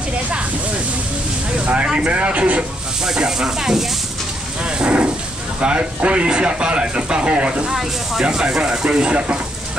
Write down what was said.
来，你们要吃什么？赶快讲啊！来，鲑鱼下巴来200块，200块来鲑鱼下巴。